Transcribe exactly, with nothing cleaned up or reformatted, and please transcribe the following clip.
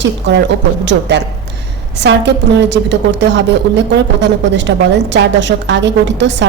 নিশ্চিত করার ওপর জোর দেন। সার্ককে পুনরুজ্জীবিত করতে হবে উল্লেখ করে প্রধান উপদেষ্টা বলেন, চার দশক আগে গঠিত।